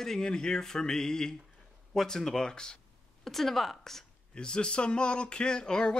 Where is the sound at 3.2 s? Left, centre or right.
Centre.